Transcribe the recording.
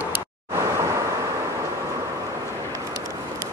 (no speech)